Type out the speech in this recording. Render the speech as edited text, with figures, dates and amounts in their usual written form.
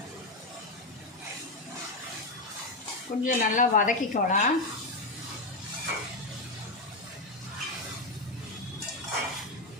கொஞ்சம் நல்லா வதக்கிக்கலாம்.